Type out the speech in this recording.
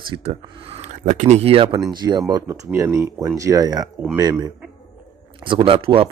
6. Lakini hii hapa ni njia ambayo tunatumia ni kwa njia ya umeme. Sasa kuna hatua.